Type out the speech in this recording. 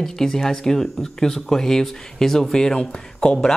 De R$ 15 que os Correios resolveram cobrar.